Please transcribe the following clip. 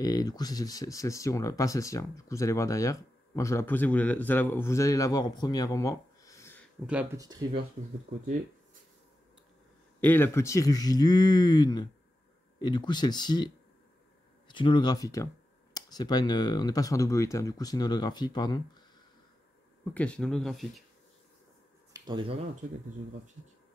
Et du coup, c'est celle-ci, on l'a pas celle-ci. Hein. Du coup, vous allez voir derrière. Moi, je vais la poser, vous allez la voir en premier avant moi. Donc là, petite reverse que je mets de côté. Et la petite Rugilune. Et du coup, celle-ci, c'est une holographique. Hein. C'est pas une, on n'est pas sur un double hit. Hein. Du coup, c'est une holographique, pardon. Ok, c'est une holographique. Attendez, je regarde un truc avec les holographiques.